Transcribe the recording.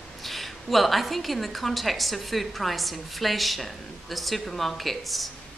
Well, I think in the context of food price inflation, the supermarkets